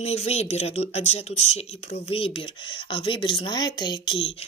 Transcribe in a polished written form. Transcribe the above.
Вибір, адже тут ще і про вибір. А вибір, знаєте, який?